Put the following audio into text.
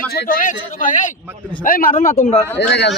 এই মারো না তোমরা।